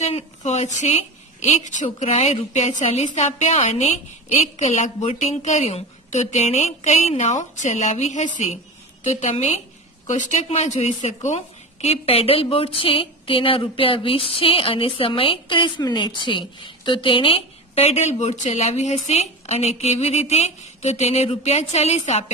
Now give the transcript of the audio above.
ફ છે, એક છોકરાએ રૂપિયા 40 આપ્યા અને 1 કલાક બોટિંગ કર્યું, તો તેણે કઈ નાવ ચલાવી હશે? તો તમે કોષ્ટકમાં જોઈ શકો કે પેડલ બોટ છે તેના રૂપિયા 20 છે અને સમય 30 મિનિટ છે. તો તેણે પેડલ બોટ ચલાવી હશે અને કેવી રીતે? તો તેને રૂપિયા 40 આપ્યા.